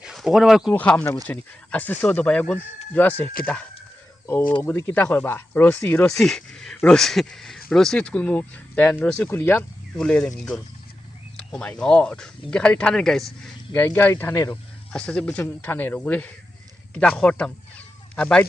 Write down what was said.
ওখানে আমার কোনো কাম না, বুঝছো নি? আস্তে আস্তে ও তো ভাই, এখন যে আছে কিতা, ও, ওগুলি কিতা কয় বা? রশি, রশি, রশি, রশি খুলমু, দেন রশি খুলিয়া গুলিয়ে দেম গরু। ও মাই গড, ইগে খালি টানের গাইস, ইগে খালি টানের, আস্তে আস্তে বুঝছেন টানের, ওগুলি কিতা করতাম। আর বাইক।